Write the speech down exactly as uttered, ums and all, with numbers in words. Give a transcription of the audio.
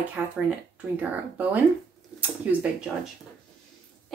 Catherine Drinker Bowen. He was a big judge.